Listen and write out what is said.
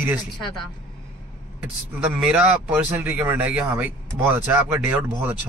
Seriously अच्छा था। It's मतलब मेरा पर्सनल रिकमेंड है कि हाँ भाई बहुत अच्छा है, आपका डे आउट बहुत अच्छा।